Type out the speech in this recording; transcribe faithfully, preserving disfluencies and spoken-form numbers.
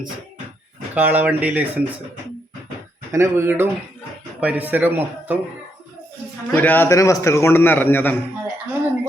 കാളവണ്ടി ലൈസൻസ്. അങ്ങനെ വീടും പരിസരവും മൊത്തം പുരാതന വസ്തുക്കൾ കൊണ്ട് നിറഞ്ഞതാണ്. അതെ, നമ്മൾ മുമ്പ്.